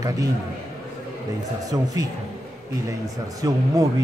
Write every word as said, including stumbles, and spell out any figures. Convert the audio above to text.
Canino, la inserción fija y la inserción móvil.